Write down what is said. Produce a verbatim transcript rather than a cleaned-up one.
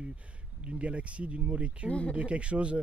d'une galaxie, d'une molécule ou de quelque chose.